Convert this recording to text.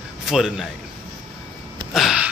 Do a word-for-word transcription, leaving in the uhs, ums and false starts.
for the night.